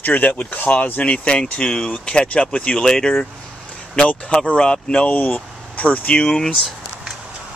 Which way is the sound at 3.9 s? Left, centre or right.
Left.